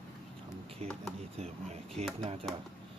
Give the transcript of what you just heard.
ทำเคสอันนี้เสริมใหม่เคสน่าจะ